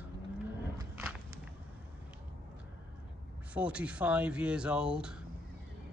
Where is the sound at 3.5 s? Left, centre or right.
Centre.